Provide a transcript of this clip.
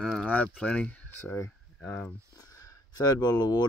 I have plenty, so third bottle of water.